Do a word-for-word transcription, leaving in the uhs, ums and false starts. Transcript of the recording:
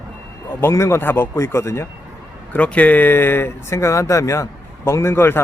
어, 먹는 건 다 먹고 있거든요. 그렇게 생각한다면 먹는 걸 다.